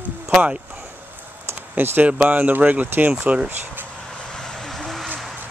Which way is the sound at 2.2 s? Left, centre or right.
Right.